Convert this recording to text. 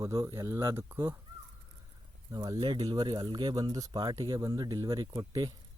ಎಲ್ಲದಕ್ಕೂ ನಾವು ಅಲ್ಲೇ ಡಿಲ್ವರಿ, ಅಲ್ಲಿಗೆ ಬಂದು ಸ್ಪಾಟಿಗೆ ಬಂದು ಡಿಲ್ವರಿ ಕೊಟ್ಟು.